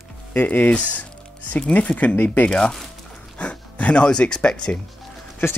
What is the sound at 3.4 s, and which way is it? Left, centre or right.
Speech, left.